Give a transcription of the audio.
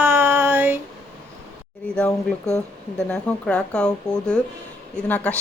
பாய். தெரியுதா உங்களுக்கு? இந்த நகம் கிராக் ஆக போகுது. இது நான்.